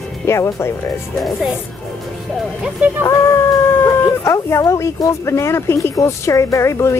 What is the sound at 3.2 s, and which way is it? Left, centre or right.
Howl, left.